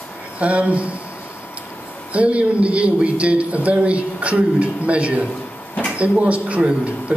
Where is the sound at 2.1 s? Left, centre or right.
Right.